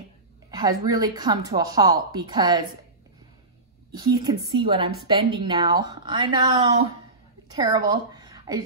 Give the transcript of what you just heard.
Has really come to a halt because he can see what I'm spending now. I know, terrible.